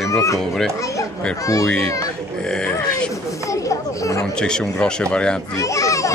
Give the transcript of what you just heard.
Settembre-ottobre, per cui non ci sono grosse varianti.